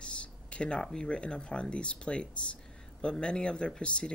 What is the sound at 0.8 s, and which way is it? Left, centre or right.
Speech, centre.